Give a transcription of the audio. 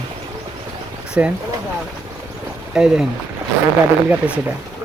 দেখছেন, এই দেখেন গাড়িগুলো গাতাইছে এটা।